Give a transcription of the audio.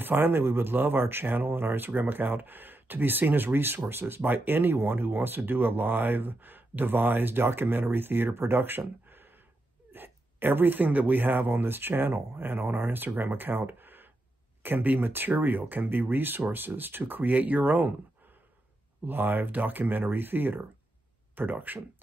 Finally, we would love our channel and our Instagram account to be seen as resources by anyone who wants to do a live devised documentary theater production. Everything that we have on this channel and on our Instagram account can be material, can be resources to create your own live documentary theater production.